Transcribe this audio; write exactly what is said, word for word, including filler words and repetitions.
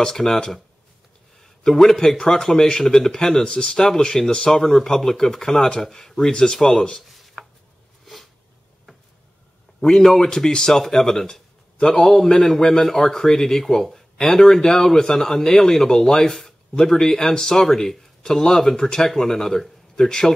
Kanata. The Winnipeg Proclamation of Independence establishing the Sovereign Republic of Kanata reads as follows. We know it to be self-evident that all men and women are created equal and are endowed with an unalienable life, liberty, and sovereignty to love and protect one another, their children.